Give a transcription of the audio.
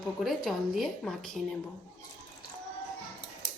করে জল দিয়ে মাখিয়ে নেব।